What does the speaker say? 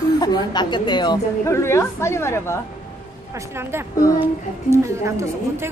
낚였대요. 별로야? 빨리 말해봐. 맛있긴 한데 또한 같은 기간 낚여서.